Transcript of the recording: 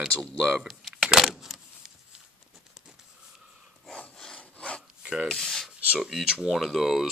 11. Okay. Okay, so each one of those.